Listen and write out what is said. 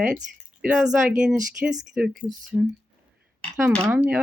Evet. Biraz daha geniş kes ki dökülsün. Tamam.